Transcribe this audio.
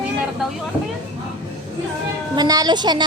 Winner daw yung ano ba yun? Manalo siya.